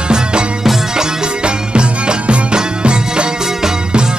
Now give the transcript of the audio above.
(no speech)